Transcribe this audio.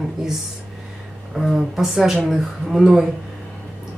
Из посаженных мной.